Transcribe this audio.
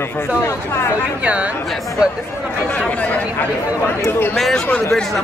So you're young, but this is an amazing opportunity. How do you feel about this? Man, it's one of the greatest.